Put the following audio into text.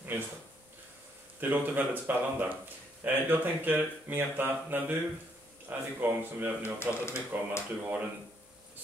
Just det. Det låter väldigt spännande. Jag tänker, Meta, när du är igång, som vi nu har pratat mycket om, att du har en